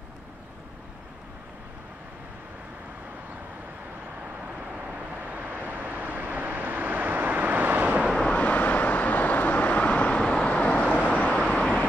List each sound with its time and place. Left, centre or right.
4.7 s vehicle: right
8.3 s vehicle: left
11.3 s vehicle: centre